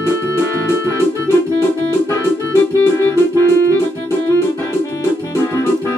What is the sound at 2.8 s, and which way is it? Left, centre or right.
Music, left.